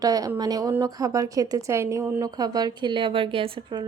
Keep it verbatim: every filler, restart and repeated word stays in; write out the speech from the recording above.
মানে অন্য খাবার খেতে চাইনি, অন্য খাবার খেলে আবার গ্যাসের প্রবলেম।